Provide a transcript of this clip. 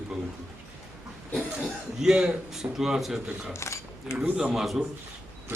Пилипович. Є ситуація така. Люда Мазур.